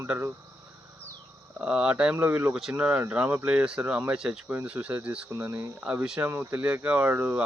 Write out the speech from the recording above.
ఉంటారు. ఆ టైంలో వీళ్ళు ఒక చిన్న డ్రామా ప్లే చేస్తారు, అమ్మాయి చచ్చిపోయింది, సూసైడ్ చేసుకుందని. ఆ విషయం తెలియక వాడు.